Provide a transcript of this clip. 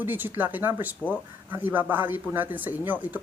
Two-digit lucky numbers po ang ibabahagi po natin sa inyo. Ito.